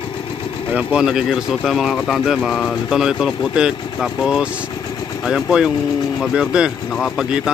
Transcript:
Ayan po, nagiging resulta mga katandem. Litaw na litaw na putik. Tapos, ayan po yung maberde, nakapagitan.